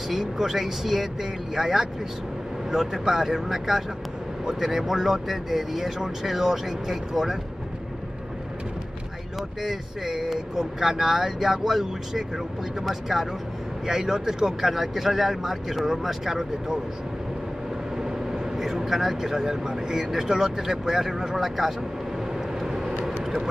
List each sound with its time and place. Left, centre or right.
0.1 s speech: centre
3.1 s speech: centre
9.6 s speech: centre
13.8 s speech: centre
17.9 s vehicle: centre
18.8 s speech: centre
19.3 s speech: centre
20.1 s speech: centre
22.6 s vehicle: centre